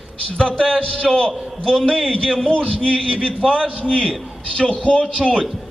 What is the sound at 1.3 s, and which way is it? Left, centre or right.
Speech, centre.